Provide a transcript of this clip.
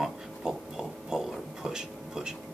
Pull, pull, pull, or push, push.